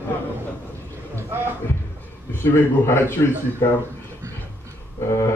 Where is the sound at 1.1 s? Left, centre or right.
Right.